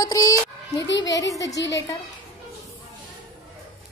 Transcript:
Three. Nidhi, where is the G letter?